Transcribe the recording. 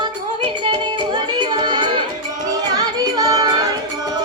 கோவிந்தனே ஓடிவா, நீ ஆடிவா.